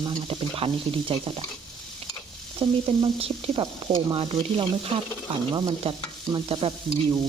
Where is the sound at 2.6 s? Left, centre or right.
Right.